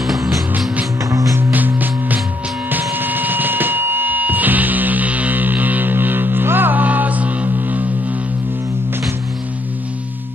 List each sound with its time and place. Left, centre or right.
0.0 s music: centre
1.1 s music: right
1.5 s music: right